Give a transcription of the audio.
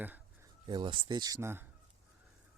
Еластична.